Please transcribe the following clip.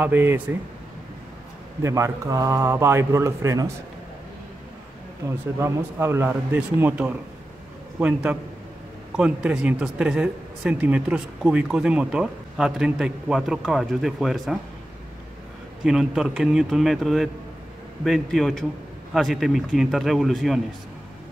ABS de marca Vibro los frenos. Entonces vamos a hablar de su motor. Cuenta con 313 centímetros cúbicos de motor a 34 caballos de fuerza. Tiene un torque en newton metro de 28 a 7500 revoluciones.